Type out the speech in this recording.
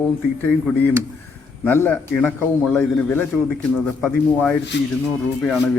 തീറ്റയും കുടിയും നല്ല ഇണക്കവുമുള്ള ഇതിന് വില ചോദിക്കുന്നത് 13,200 രൂപയാണ്.